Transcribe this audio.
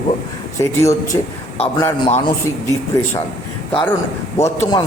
সেটি হচ্ছে আপনার মানসিক ডিপ্রেশান। কারণ বর্তমান।